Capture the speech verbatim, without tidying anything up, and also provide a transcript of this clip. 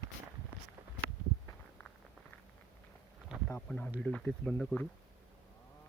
आता आपण हा व्हिडिओ इथेच बंद करू.